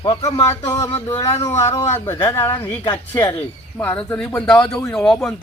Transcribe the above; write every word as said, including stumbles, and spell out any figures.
ફોકમ મારતો હોય, આમાં દોરડાનો વારો આ બધા દાડા રી કાઢશે અરે. મારે તો નહીં બંધાવા જવું, એને હો બંધ.